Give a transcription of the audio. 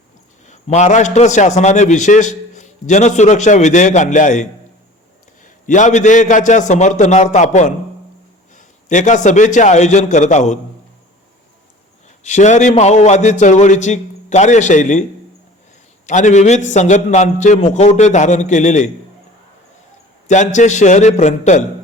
महाराष्ट्र शासनाने विशेष जनसुरक्षा विधेयक आणले आहे. या विधेयकाच्या समर्थनार्थ आपण एका सभेचे आयोजन करत आहोत. शहरी माओवादी चळवळीची कार्यशैली आणि विविध संघटनांचे मुखवटे धारण केलेले त्यांचे शहरी फ्रंटल.